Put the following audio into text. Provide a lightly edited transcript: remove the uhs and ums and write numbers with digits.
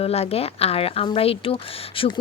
লাগে। আর আমরা একটু।